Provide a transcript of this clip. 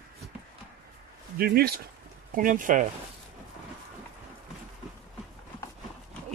Du mix qu'on vient de faire.